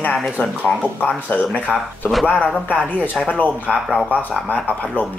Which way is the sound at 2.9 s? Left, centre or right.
Left.